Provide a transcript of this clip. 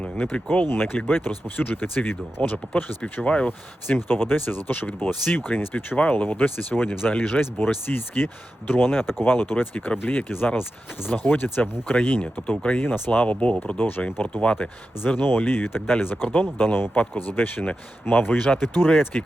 Не прикол, не клікбейт, розповсюджуйте це відео. Отже, по-перше, співчуваю всім, хто в Одесі, за те, що відбулося. Всій Україні співчуваю, але в Одесі сьогодні взагалі жесть, бо російські дрони атакували турецькі кораблі, які зараз знаходяться в Україні. Тобто Україна, слава Богу, продовжує імпортувати зерно, олію і так далі за кордон. В даному випадку з Одещини мав виїжджати турецький.